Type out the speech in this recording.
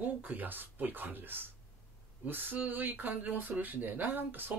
ごく安っぽい感じです。薄い感じもするしね、なんかそ